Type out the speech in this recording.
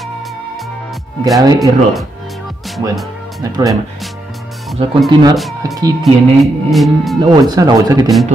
Grave error. Bueno, no hay problema. Vamos a continuar. Aquí tiene la bolsa que tienen.